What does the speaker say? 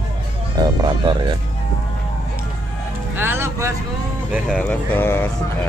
Operator ya. Halo bosku. Halo bos.